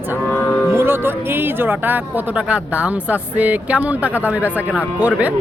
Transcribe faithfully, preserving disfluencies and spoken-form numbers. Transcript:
আচ্ছা, মূলত এই জোড়াটা কত টাকা দাম চাচ্ছে, কেমন টাকা দামে বেচা কেনা করবে?